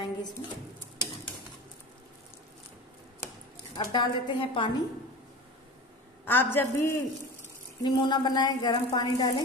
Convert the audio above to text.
इसमें। अब डाल देते हैं पानी। आप जब भी निमोना बनाएं गर्म पानी डालें।